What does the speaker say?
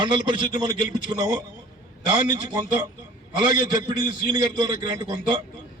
మండల పరిషత్ మనం గెలిపించుకున్నాము, దాని నుంచి కొంత, అలాగే జడ్పీటీసీ సీని గారి ద్వారా గ్రాంట్ కొంత.